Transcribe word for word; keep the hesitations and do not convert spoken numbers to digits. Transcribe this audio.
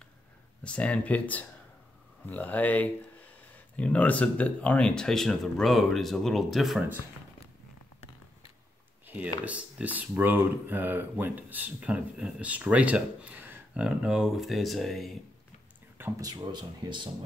The sand pit, La Haye. You'll notice that the orientation of the road is a little different here. This, this road uh, went kind of uh, straighter. I don't know if there's a compass rose on here somewhere.